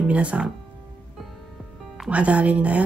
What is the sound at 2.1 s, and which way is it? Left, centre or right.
Speech, right.